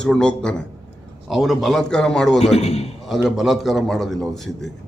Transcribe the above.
ಹೋಗ್ತಾನೆ. ಅವನು ಬಲಾತ್ಕಾರ ಮಾಡ್ಬೋದಾಗಿ, ಆದರೆ ಬಲಾತ್ಕಾರ ಮಾಡೋದಿಲ್ಲ ಅವನು ಸೀತೆಗೆ.